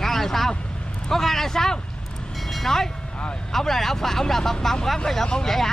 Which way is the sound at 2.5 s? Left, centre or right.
Centre.